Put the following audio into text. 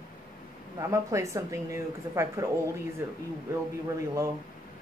I'm gonna play something new because if I put oldies, it'll be really low.